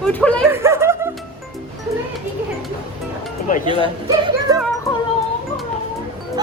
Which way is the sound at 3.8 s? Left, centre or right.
Centre.